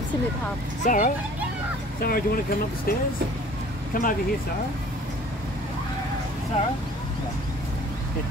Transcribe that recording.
Sarah? Sarah, do you want to come up the stairs? Come over here, Sarah. Sarah?